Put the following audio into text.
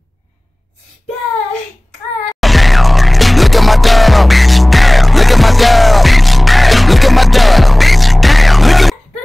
Look at my dog. Look at my dog. Look at my dog. Look at